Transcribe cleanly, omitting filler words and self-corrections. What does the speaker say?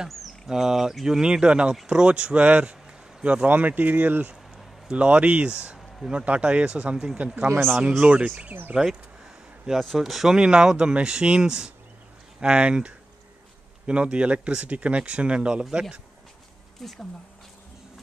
You need an approach where your raw material lorries, you know, Tata Ace or something can come and unload it, right? Yeah, so show me now the machines and, you know, the electricity connection and all of that. Yeah. Please come now.